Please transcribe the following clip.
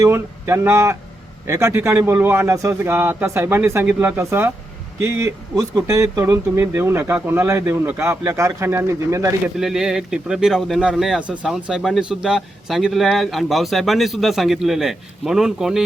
येऊन त्यांना एका ठिकाणी बोलवू आणि असंच आता साहेबांनी सांगितलं तसं की ऊस कुठेही तोडून तुम्ही देऊ नका, कोणालाही देऊ नका. आपल्या कारखान्यांनी जिम्मेदारी घेतलेली आहे, एक टिपरं बी राहू देणार नाही असं सावंत साहेबांनी सुद्धा सांगितलं आहे आणि भाऊसाहेबांनी सुद्धा सांगितलेलं आहे. म्हणून कोणी.